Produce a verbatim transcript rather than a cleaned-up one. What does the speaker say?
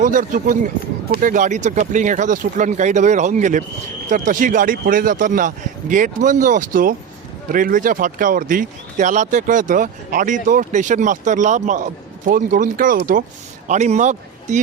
तो जर चुकून कुठे गाडीचं कपलिंग एखादं सुटलं आणि काही डबे राहून गेले, तर तशी गाडी पुढे जाताना गेटमन जो असतो रेल्वेच्या फाटकावरती, त्याला ते कळतं आणि तो स्टेशन मास्तरला मा फोन करून कळवतो आणि मग ती.